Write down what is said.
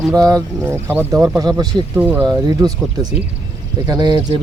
আমরা খাবার দেওয়ার পাশাপাশি একটু রিডিউস করতেছি। এখানে যে।